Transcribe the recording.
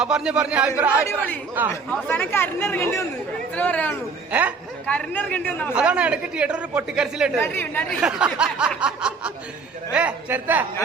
പറഞ്ഞു പറഞ്ഞു അഭിപ്രായം. അടിപൊളി. അവസാനം കരണ്ടിറങ്ങേണ്ടി വന്നു, ഇത്ര പറയാനുള്ളൂ. ഏ? കരണ്ടിറങ്ങേണ്ടി വന്നു അവസാനം. അതാണ് ഇടയ്ക്ക് തിയേറ്ററിൽ പൊട്ടിക്കരച്ചിലുണ്ട്. നടി, നടി. ഏ ചെറുത്തേ.